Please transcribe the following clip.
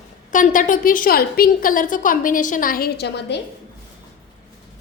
कंता टोपी shawl, pink कलरचं combination आहे ह्याच्यामध्ये.